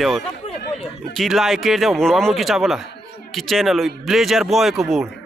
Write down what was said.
कि लाइक कर दो बोलू अमु की चा बोला कि channel blazer boy को बोल।